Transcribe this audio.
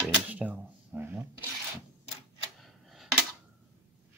Be still. All right.